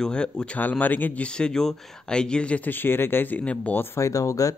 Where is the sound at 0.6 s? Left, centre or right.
Left.